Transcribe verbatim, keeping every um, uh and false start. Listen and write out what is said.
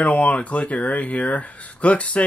You're gonna wanna click it right here. Click save.